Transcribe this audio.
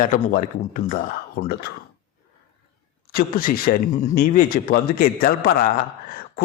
Atom వారికి ఉంటుందా? ఉండదు. చెప్పు శిష్య, నీవే చెప్పు. అందుకే తెల్పరా.